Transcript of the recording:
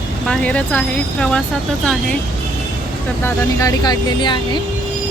बाहेरच आहे, प्रवासातच आहे. तर दादानी गाडी काढलेली आहे.